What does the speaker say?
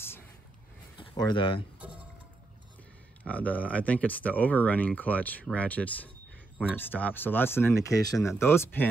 Or the I think it's the overrunning clutch ratchets when it stops. So that's an indication that those